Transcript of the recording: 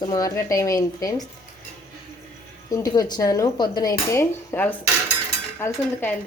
సుమారుగా టైం అయింది ఫ్రెండ్స్. ఇంటికి వచ్చినాను. పొద్దునైతే అలసందకాయలు.